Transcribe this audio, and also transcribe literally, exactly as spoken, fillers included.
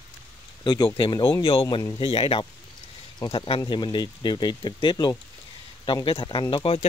Đuôi chuột thì mình uống vô mình sẽ giải độc, còn thạch anh thì mình điều trị trực tiếp luôn. Trong cái thạch anh nó có chất.